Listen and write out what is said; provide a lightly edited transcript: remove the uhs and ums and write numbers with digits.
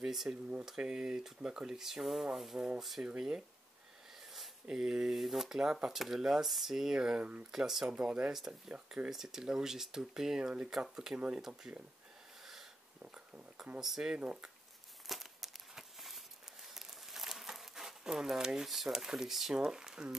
Vais essayer de vous montrer toute ma collection avant février. Et donc là, à partir de là, c'est classeur bordel, c'est-à-dire que c'était là où j'ai stoppé, hein, les cartes Pokémon étant plus jeune. Donc on va commencer. Donc on arrive sur la collection.